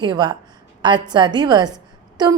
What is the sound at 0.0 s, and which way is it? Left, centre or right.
A woman's voice, centre.